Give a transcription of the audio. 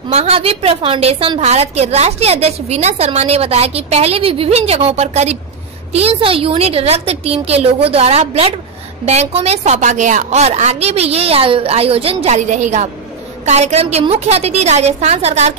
महाविप्र foundation Bharat के राष्ट्रीय अध्यक्ष वीना शर्मा ने बताया कि पहले भी विभिन्न जगहों पर करीब 300 यूनिट रक्त टीम के लोगों द्वारा ब्लड बैंकों में सौंपा गया और आगे भी ये आयोजन जारी रहेगा। कार्यक्रम के मुख्य अतिथि राजस्थान सरकार।